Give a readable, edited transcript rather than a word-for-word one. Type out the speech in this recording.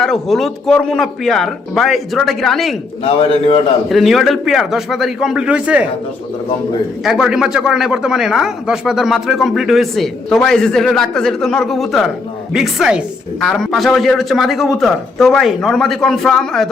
আর হলুদ কর্মনা পেয়ার। ভাই, জোড়াটা কি রানিং? না ভাই, এটা নিউ আডাল। এটা new adult pair, 10 পাতার কি কমপ্লিট হয়েছে? 10 পাতার কমপ্লিট। একবার ডিম বাচ্চা করে নাই বর্তমানে না? 10 পাতার মাত্রই কমপ্লিট হয়েছে। তো ভাই, যেটা ডাক্তার সেটা তো নর কবুতর, বিগ সাইজ, আর পাশাপাশি এটা হচ্ছে মাদি কবুতর। তো ভাই, নরমাদি কনফার্ম।